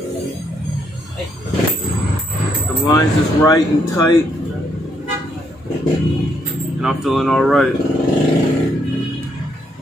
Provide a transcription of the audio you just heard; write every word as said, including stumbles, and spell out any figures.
The lines is right and tight, and I'm feeling all right.